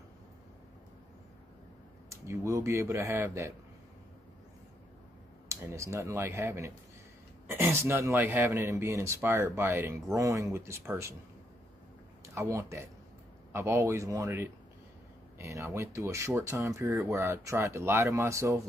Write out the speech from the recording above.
You will be able to have that. And it's nothing like having it. It's nothing like having it and being inspired by it and growing with this person. I want that. I've always wanted it. And I went through a short time period where I tried to lie to myself.